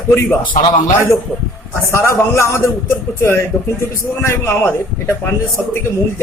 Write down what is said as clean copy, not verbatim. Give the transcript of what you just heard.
পরিবার। সারা বাংলায়? 5 লক্ষ। আর সারা বাংলা আমাদের উত্তর দক্ষিণ 24 পরগনা এবং আমাদের এটা পানের সব থেকে মূল।